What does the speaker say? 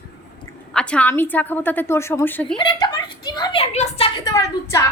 আচ্ছা, আমি চা খাবো, তাতে তোর সমস্যা কি? আরে একটা মানুষ কিভাবে এক গ্লাস চা খেতে পারে দুধ চা?